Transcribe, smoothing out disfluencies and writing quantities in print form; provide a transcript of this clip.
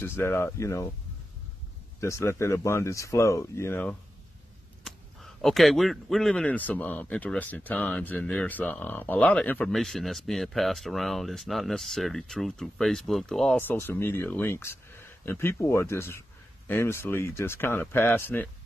That I, you know, just let that abundance flow, you know. Okay, we're living in some interesting times, and there's a lot of information that's being passed around that's not necessarily true through Facebook, through all social media links, and people are just aimlessly just kind of passing it.